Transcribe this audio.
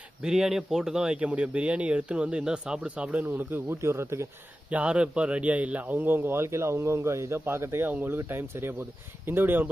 பிரியாணியை போட்டு தான் வைக்க முடியும். பிரியாணி எடுத்துன்னு வந்து இந்தா சாப்பிடு சாப்பிடுன்னு உனக்கு ஊட்டி விடுறதுக்கு யாரும் இப்போ ரெடியாக இல்லை. அவங்கவுங்க வாழ்க்கையில் அவங்கவுங்க இதை பார்க்கறதுக்கே அவங்களுக்கு டைம் சரியாக போகுது. இந்த வீடியோ.